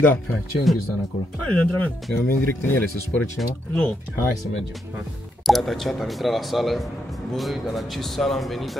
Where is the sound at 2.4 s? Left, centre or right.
Left.